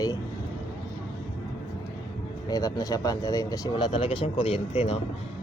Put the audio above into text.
Mahirap na siya paandarin kasi wala talaga siyang kuryente, no?